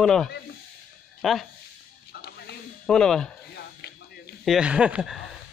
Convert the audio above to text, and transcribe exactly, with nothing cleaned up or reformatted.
Kenapa? Hah? Kenapa? Iya.